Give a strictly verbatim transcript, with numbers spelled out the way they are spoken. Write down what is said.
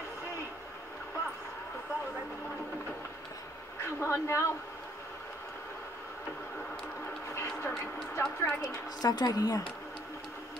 See. Boss, we'll follow right behind. Come on now. Faster. Stop dragging. Stop dragging, yeah.